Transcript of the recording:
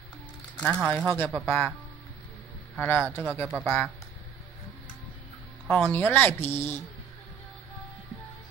拿好以后给爸爸。好了，这个给爸爸。哦，你又赖皮。